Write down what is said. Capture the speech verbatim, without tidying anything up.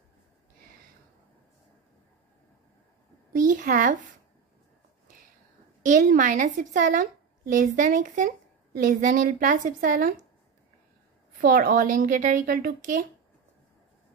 We have L minus epsilon less than xn less than L plus epsilon for all n greater equal to k.